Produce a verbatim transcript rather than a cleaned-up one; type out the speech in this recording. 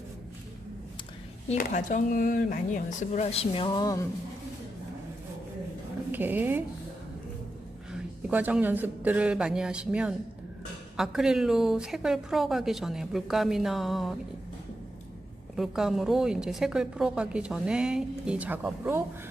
이 과정을 많이 연습을 하시면 이렇게 이 과정 연습들을 많이 하시면 아크릴로 색을 풀어가기 전에 물감이나 물감으로 이제 색을 풀어가기 전에 이 작업으로.